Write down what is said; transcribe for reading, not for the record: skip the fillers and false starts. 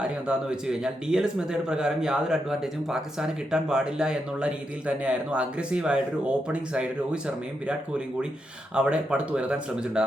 കാര്യം എന്താണെന്ന് വെച്ച് കഴിഞ്ഞാൽ DLS method പ്രകാരം യാതൊരു അഡ്വാൻറ്റേജും പാകിസ്ഥാന് കിട്ടാൻ പാടില്ല എന്നുള്ള രീതിയിൽ തന്നെയായിരുന്നു അഗ്രസീവായിട്ടൊരു ഓപ്പണിംഗ് സൈഡ് രോഹിത് ശർമ്മയും വിരാട് കോഹ്ലിയും കൂടി അവിടെ പടുത്തുയർത്താൻ ശ്രമിച്ചിട്ടുണ്ട്.